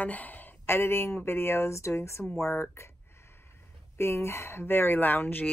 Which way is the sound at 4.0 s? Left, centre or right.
Left.